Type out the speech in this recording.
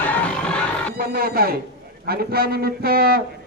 संपन्न होत आहे आणि त्यानिमित्त.